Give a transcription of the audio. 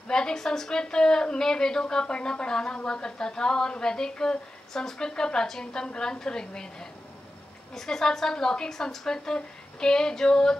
वैदिक संस्कृत में वेदों का पढ़ना पढ़ाना हुआ करता था और वैदिक संस्कृत का प्राचीनतम ग्रंथ ऋग्वेद है। इसके साथ साथ लौकिक संस्कृत के जो